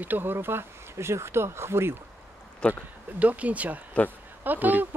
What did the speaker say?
Того рова, же хто хворів. Так. До кінця. Так. А то